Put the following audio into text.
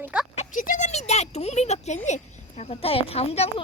죄송합니다. 동미 박사님. 자, 그렇다면 다음 장소.